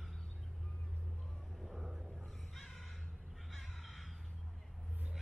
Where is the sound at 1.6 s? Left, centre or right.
Centre.